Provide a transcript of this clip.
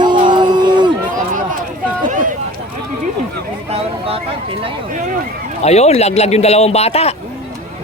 Ayun, laglag yung dalawang bata.